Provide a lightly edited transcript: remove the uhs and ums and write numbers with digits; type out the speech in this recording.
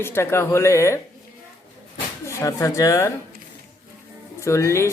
টাকা হলে 7040।